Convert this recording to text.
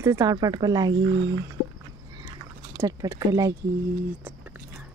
चाहिँ चटपटको लागि, चटपटको लागि।